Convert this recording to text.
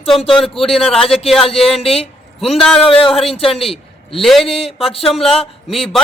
కూడిన రాజకీయాలు చేయండి, హుందాగా వ్యవహరించండి. లేని పక్షంలో మీ.